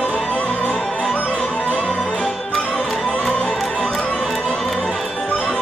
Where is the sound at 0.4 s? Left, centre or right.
Left.